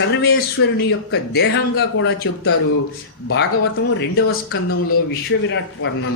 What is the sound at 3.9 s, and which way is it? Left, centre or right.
Speech, left.